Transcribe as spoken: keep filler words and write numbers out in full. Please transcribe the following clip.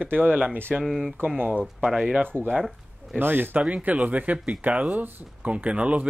Que te digo de la misión como para ir a jugar. Es- No, y está bien que los deje picados con que no los